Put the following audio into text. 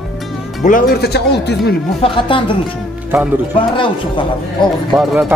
Bular o'rtacha 600 ming. Bu faqat tandir uchun. Tandir uchun. Barra uchun faqat. Barra.